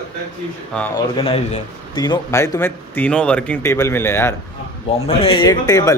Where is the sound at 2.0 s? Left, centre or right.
Centre.